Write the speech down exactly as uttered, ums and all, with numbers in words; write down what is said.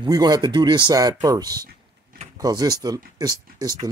We're gonna have to do this side first, 'cause it's the it's it's the